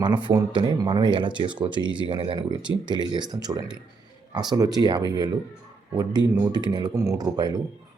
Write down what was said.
మన ఫోన్తోనే మనమే ఎలా చేసుకోవచ్చు ఈజీగా అనే దాని గురించి తెలియజేస్తాను చూడండి. అసలు వచ్చి 50,000, వడ్డీ నూటికి నెలకు 3 రూపాయలు.